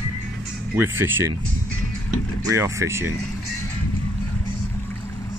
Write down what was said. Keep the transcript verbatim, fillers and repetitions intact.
We're fishing. We are fishing.